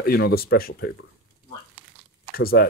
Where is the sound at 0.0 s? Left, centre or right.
Left.